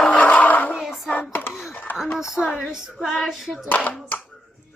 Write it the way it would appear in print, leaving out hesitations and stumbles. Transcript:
Ne yesem ki? Ondan sonra sipariş ederim.